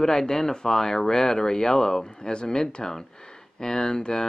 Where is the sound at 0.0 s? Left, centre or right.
Centre.